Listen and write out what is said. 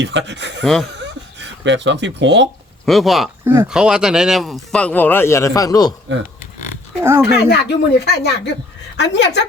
ฮะ 8 2 16 เฮ้ยพ่อ เขาว่าจังไหนเนี่ย ฟัง เว้ารายละเอียดให้ฟังดู เอา ข้ายากอยู่มื้อนี้ ข้ายากอยู่ อันเมียนซะ